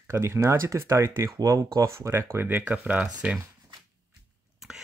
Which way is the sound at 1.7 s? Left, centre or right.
Right.